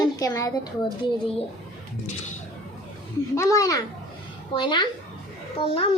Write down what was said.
ক্যামেরাতে ঠোঁট দিয়ে দিয়ে। ময়না, ময়না, তোর নাম।